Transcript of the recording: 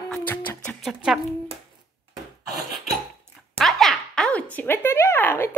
찹찹찹찹찹. 아야! Ouch! 왜 때려? 왜